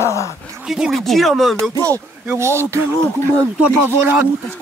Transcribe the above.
Que de mentira, mano. Eu tô louco, mano. Tô apavorado.